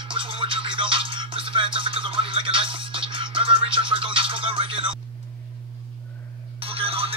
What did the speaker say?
Which one would you be though? Mr. Fantastic, 'cause I'm money like elastic. Burberry church, you smoke oregano. Smoking on.